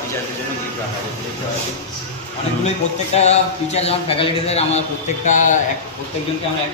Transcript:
টিচারদের জন্য গিফট রাখা আছে, দেখতে পাচ্ছি অনেকগুলোই। প্রত্যেকটা টিচার যেমন ফ্যাকাল্টিদের আমরা প্রত্যেকজনকে আমরা।